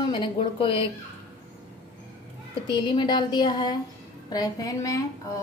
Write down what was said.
मैंने गुड़ को एक पतीली में डाल दिया है, फ्राई पैन में।